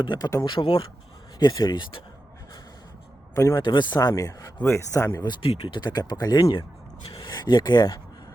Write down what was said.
Тому що вор і аферист. Понимаете, ви самі воспитуєте таке покоління, яке.